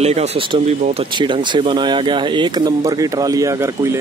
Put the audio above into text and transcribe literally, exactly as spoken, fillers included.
का सिस्टम भी बहुत अच्छी ढंग से बनाया गया है। एक नंबर की ट्राली है, अगर कोई ले।